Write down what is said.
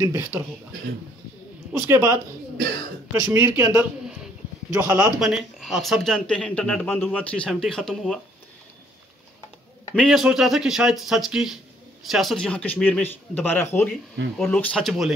दिन बेहतर होगा। उसके बाद कश्मीर के अंदर जो हालात बने, आप सब जानते हैं, इंटरनेट बंद हुआ, 370 ख़त्म हुआ। मैं ये सोच रहा था कि शायद सच की सियासत यहाँ कश्मीर में दोबारा होगी और लोग सच बोलेंगे।